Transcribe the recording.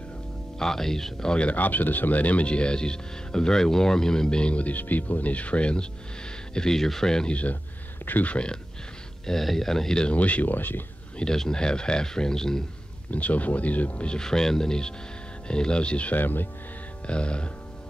He's altogether opposite of some of that image he has. He's a very warm human being with his people and his friends. If he's your friend, he's a true friend. And he doesn't wishy-washy. He doesn't have half friends and so forth. He's a friend, and he loves his family.